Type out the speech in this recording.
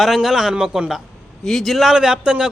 వరంగల్, హన్మకొండ ఈ జిల్లాల వ్యాప్తంగా.